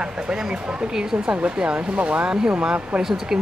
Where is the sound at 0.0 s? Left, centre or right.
Right.